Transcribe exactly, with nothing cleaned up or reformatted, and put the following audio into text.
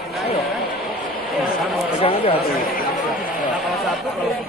Pegang aja H P-nya. Nah, kalau satu, kalau.